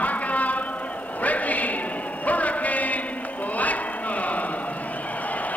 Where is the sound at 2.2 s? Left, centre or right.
Left.